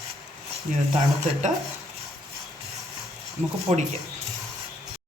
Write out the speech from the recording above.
ഇനി തണുത്തിട്ട് നമുക്ക് പൊടിക്കാം.